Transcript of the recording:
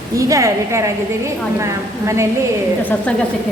ಈಗ ರಿಟೈರ್ ಆಗಿದ್ದೀರಿ, ನಿಮ್ಮ ಮನೆಯಲ್ಲಿ. ಸತ್ಸಂಗ ಸಿಕ್ಕಿದೆ.